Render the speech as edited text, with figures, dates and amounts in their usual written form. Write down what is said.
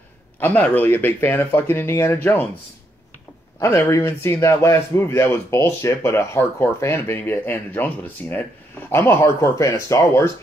I'm not really a big fan of fucking Indiana Jones. I've never even seen that last movie. That was bullshit, but a hardcore fan of Indiana Jones would have seen it. I'm a hardcore fan of Star Wars.